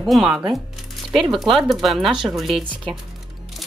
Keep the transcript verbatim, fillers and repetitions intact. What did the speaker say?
Бумагой. Теперь выкладываем наши рулетики.